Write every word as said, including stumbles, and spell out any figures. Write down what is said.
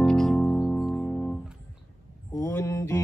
Kundi.